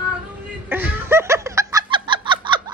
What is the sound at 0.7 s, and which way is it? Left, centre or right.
Snicker, centre.